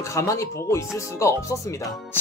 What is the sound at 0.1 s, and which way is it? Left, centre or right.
Speech, left.